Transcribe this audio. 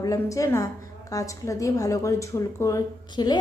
ভাবলাম যে না, কাঁচকলা দিয়ে ভালো করে ঝোল করে খেলে।